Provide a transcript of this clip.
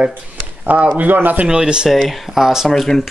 We've got nothing really to say. Summer's been